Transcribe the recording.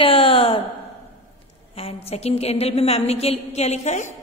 And second candle में ma'am ने क्या लिखा है?